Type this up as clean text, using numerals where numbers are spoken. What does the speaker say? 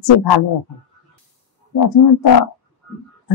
ভালো এখন। প্রথমে তো।